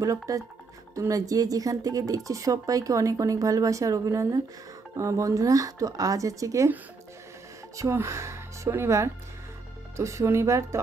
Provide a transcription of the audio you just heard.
ব্লগটা তোমরা যে যেখান থেকে দেখছো সবাইকে অনেক অনেক ভালোবাসা আর অভিনন্দন বন্ধুরা। তো আজ হচ্ছে গিয়ে শনিবার, তো।